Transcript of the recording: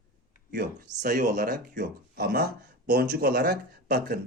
Yok. Sayı olarak yok. Ama boncuk olarak bakın.